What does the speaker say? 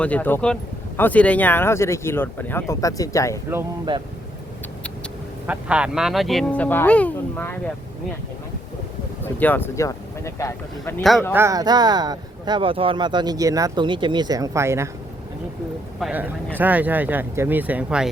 ຝົນຊິຕົກ ທຸກຄົນ ເຮົາຊິໄດ້ຍ່າງ ເຮົາຊິໄດ້ຂີ່ລົດ ບັດນີ້ເຮົາຕ້ອງຕັດສິນໃຈ. ลมแบบพัดผ่านมาเนาะ เย็นสบาย ต้นไม้แบบเนี่ย เห็นไหม สุดยอด สุดยอด บรรยากาศก็ดี วันนี้ไม่ร้อน ถ้าบ่าวทอนมาตอนเย็นๆ นะ ตรงนี้จะมีแสงไฟนะ อันนี้คือไฟใช่ไหมเนี่ย? ใช่ ใช่ ใช่ จะมีแสงไฟ